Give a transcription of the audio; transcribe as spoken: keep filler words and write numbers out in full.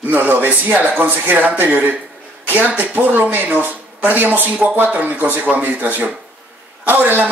Nos lo decían las consejeras anteriores, que antes por lo menos perdíamos cinco a cuatro en el Consejo de Administración. Ahora en la